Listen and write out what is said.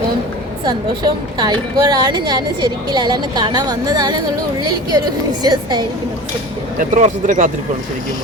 അപ്പം സന്തോഷം. ഇപ്പോഴാണ് ഞാൻ ശരിക്കും ലാലേട്ടനെ കാണാൻ വന്നതാണെന്നുള്ള ഉള്ളിലേക്കൊരു വിശ്വാസമായിരിക്കും. എത്ര വർഷത്തെ കാത്തിരിപ്പാണ് ശരിക്കും?